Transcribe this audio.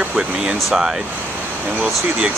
With me inside, and we'll see the